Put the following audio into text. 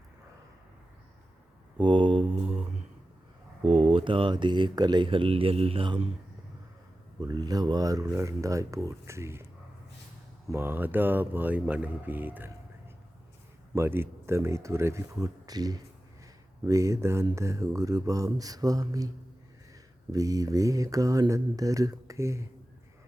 ஓம் ஓதாதே கலைகள் எல்லாம் உள்ளவாறுணர்ந்தாய் போற்றி. மாதாவாய் மனைவி தன்னை மதித்தமை துறவி போற்றி. வேதாந்த குருவாம் சுவாமி விவேகானந்தருக்கே.